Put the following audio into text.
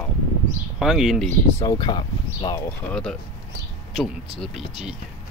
欢迎你收看老何的种植笔记。